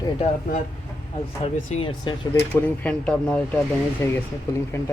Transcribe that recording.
এটা আপনার সার্ভিসিং এসছে, শুধু এই কুলিং ফ্যানটা আপনার এটা ড্যামেজ হয়ে গেছে, কুলিং ফ্যানটা।